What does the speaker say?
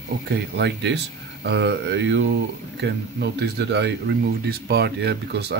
Okay, like this. You can notice that I removed this part, yeah, because